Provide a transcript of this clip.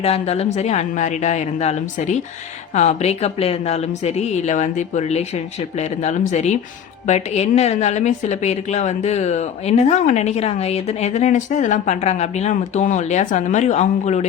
இருந்தாலும் சரி, அன்மேரிடாக இருந்தாலும் சரி, பிரேக்கப்பில் இருந்தாலும் சரி, இல்லை வந்து இப்போ ரிலேஷன்ஷிப்பில் இருந்தாலும் சரி, பட் என்ன இருந்தாலுமே சில பேருக்குலாம் வந்து என்னதான் அவங்க நினைக்கிறாங்க, எதை நினச்சி தான் இதெல்லாம் பண்ணுறாங்க அப்படின்லாம் நம்ம தோணும் இல்லையா? ஸோ அந்த மாதிரி அவங்களுடைய